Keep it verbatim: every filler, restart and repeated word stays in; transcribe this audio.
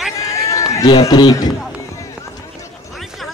जी अतिरिक्त।